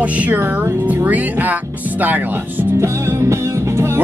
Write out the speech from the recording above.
Shure 3X Stylist.